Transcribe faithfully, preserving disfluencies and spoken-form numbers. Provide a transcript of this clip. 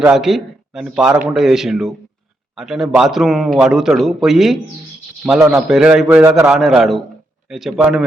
రాకి దాన్ని పారకుండా చేసిండు. అట్లనే బాత్రూమ్ అడుగుతాడు పోయి, మళ్ళీ నా పీరియడ్ అయిపోయేదాకా రానే రాడు. చెప్పండి.